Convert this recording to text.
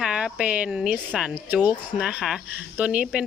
คะเป็นนิสสันจุ๊กนะคะ ตัวนี้เป็น